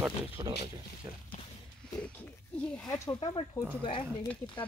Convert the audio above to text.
छोटा वाला। देखिए ये है छोटा बट हो चुका है, देखिए कितना।